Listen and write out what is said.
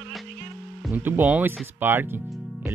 Muito bom esse Sparking.